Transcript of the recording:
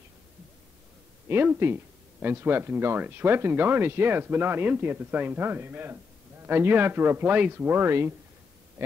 Empty and swept and garnished. Swept and garnished, yes, but not empty at the same time. Amen. And you have to replace worry.